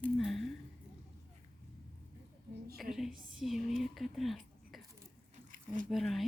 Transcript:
На. Красива яка травка. Вибирай.